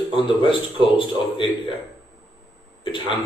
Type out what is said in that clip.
On the west coast of India. It handles